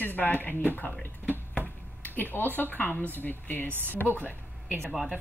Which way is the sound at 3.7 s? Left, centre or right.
Right.